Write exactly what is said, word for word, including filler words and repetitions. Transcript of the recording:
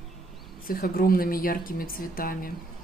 с их огромными яркими цветами.